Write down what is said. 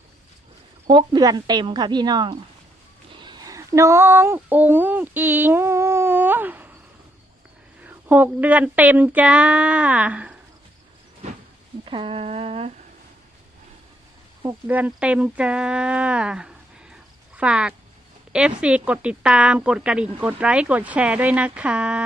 6 เดือนเต็มค่ะพี่น้อง น้องอุ๋งอิ๋ง 6 เดือนเต็มจ้า ค่ะ 6 เดือนเต็มจ้า ฝาก FC กดติดตาม กดกระดิ่ง กดไลค์ กดแชร์ด้วยนะคะ